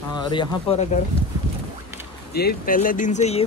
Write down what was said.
और यहाँ पर अगर ये पहले दिन से ये।